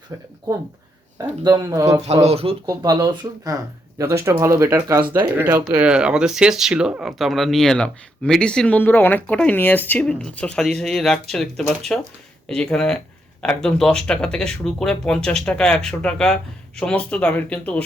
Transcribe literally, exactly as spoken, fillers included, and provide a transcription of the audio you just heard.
খুব একদম আহ, খুব ভালো ওষুধ। খুব ভালো ওষুধ, হ্যাঁ, যথেষ্ট ভালো বেটার কাজ দেয়। এটাও আহ, আমাদের শেষ ছিল, তো আমরা নিয়ে এলাম। মেডিসিন বন্ধুরা অনেক কটাই নিয়ে এসেছি, সব সাজিয়ে সাজিয়ে রাখছে, দেখতে পাচ্ছ। এই যেখানে একদম দশ টাকা থেকে শুরু করে পঞ্চাশ টাকা, একশো টাকা সমস্ত দামের কিন্তু।